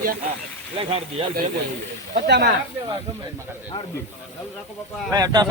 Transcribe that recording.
લે ખારદી, હાલ ભેગો થઈ ગયો. 50માં. ભાઈ 18.